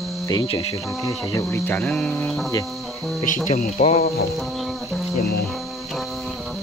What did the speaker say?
Tiếng chuyện sự thế sẽ hiểu đi chả nó vậy cái sĩ cho một bó hậu giờ mù.